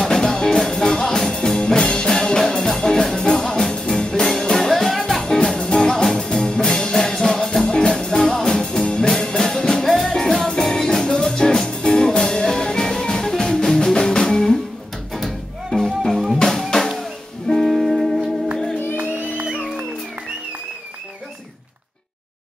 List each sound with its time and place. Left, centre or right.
0.0 s music: centre
4.2 s music: centre
9.8 s music: centre
10.1 s music: centre
16.4 s drum kit: centre
17.5 s music: centre
19.4 s music: centre